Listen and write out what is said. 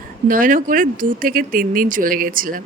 নয়নগরে 2 থেকে 3 দিন চলে গেছিলাম।